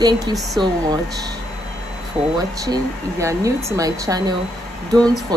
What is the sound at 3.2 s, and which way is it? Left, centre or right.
Speech, centre.